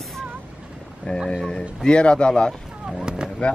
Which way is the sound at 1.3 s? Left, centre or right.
Centre.